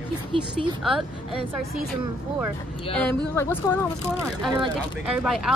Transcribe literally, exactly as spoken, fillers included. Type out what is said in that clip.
He, he sees up and then starts seizing on the floor. Yeah. And we were like, what's going on? What's going on? And then like they kicked everybody out.